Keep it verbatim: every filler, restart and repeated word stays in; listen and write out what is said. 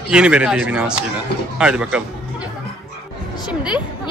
Yeni belediye binasıyla. Haydi bakalım. Şimdi.